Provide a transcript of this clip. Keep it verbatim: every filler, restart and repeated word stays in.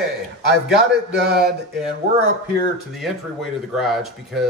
Okay, I've got it done, and we're up here to the entryway to the garage because